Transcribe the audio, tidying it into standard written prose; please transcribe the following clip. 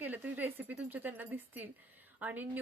केलं तरी रेसिपी तुमच्या त्यांना दिसतील आणि.